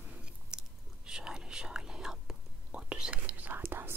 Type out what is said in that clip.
Şöyle şöyle yap. O düzelir zaten.